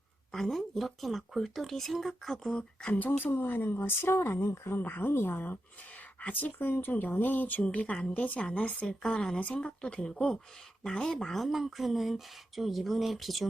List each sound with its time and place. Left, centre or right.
0.3 s speech: centre
2.5 s speech: left
2.9 s speech: left
3.3 s speech: left
4.8 s speech: left
6.2 s speech: left
6.6 s speech: left
7.6 s speech: left; by 11.3 s centre
11.3 s speech: centre